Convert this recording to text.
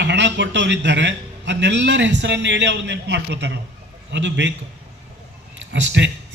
ಹಣ ಕೊಟ್ಟವರಿದ್ದಾರೆ, ಅದನ್ನೆಲ್ಲರ ಹೆಸರನ್ನು ಹೇಳಿ ಅವ್ರು ನೆನಪು ಮಾಡ್ಕೋತಾರೆ ಅವ್ರು. ಅದು ಬೇಕು ಅಷ್ಟೇ.